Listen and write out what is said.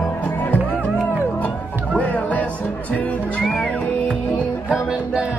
Well, listen to the train coming down.